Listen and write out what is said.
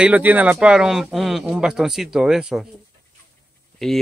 Ahí lo tiene a la par, un bastoncito de esos. Y